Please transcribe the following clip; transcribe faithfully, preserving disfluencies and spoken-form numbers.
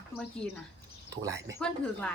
เมื่อกี้น่ะ ถูกหลายไหม เพื่อนถือหลาย